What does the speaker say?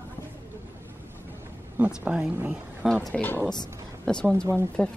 What's behind me? Oh, tables. This one's $150.